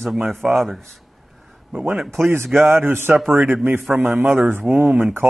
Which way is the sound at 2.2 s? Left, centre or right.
Right.